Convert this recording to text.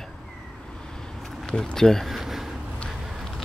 But.